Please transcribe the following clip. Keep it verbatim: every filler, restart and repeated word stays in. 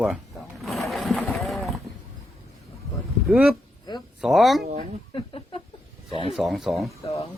สอง ปึ๊บสอง สองสองสอง สอง